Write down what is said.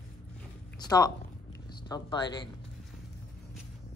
Stop. Stop biting.